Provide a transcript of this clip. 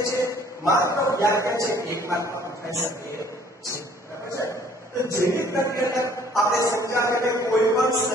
છે. માત્ર વ્યાખ્યા છે 1 માર્કમાં પૂછાઈ શકે છે, બરાબર છે? તો જૈવિક પ્રક્રિયા આપણે સમજ્યા કે કોઈ પણ.